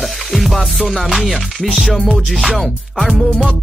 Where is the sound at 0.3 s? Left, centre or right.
Centre.